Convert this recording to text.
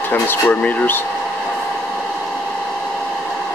10 square meters.